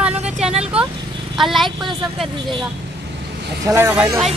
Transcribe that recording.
के चैनल को और लाइक फॉलो सब कर दीजिएगा। अच्छा लगा भाई लोग।